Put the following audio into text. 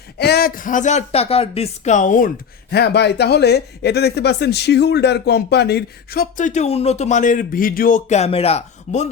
1000 টাকার ডিসকাউন্ট। হ্যাঁ ভাই, তাহলে এটা দেখতে পাচ্ছেন শিহুল্ডার কোম্পানির সবচাইতে উন্নত মানের ভিডিও ক্যামেরা। বন্ধু।